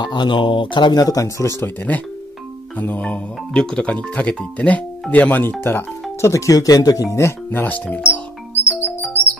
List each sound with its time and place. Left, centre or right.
0.0 s speech: left
1.0 s speech: left
1.6 s speech: left
6.2 s speech: left
8.0 s music: centre